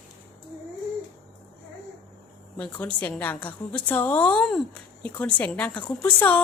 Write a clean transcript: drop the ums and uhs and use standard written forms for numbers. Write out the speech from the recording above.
เมืองคนเสียงดังค่ะคุณผู้ชม มีคนเสียงดังค่ะคุณผู้ชม